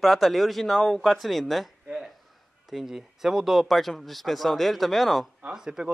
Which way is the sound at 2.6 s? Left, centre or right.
Centre.